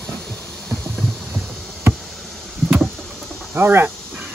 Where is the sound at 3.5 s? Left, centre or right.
Right.